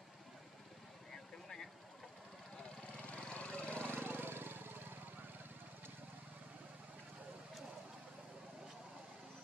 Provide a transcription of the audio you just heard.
Anh em này.